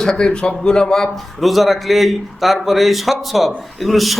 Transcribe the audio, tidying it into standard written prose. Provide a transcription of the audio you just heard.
সাথে সব গুনাহ মাফ, রোজা রাখলে এই, তারপরে এই সব সব এগুলো।